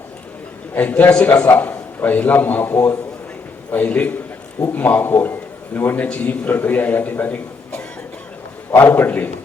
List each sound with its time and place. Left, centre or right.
0.7 s a man's voice: left
6.1 s a man's voice: centre
6.5 s a man's voice: left
8.7 s a man's voice: left